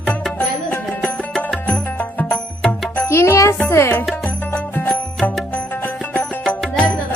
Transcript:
কি নিয়ে আসছে?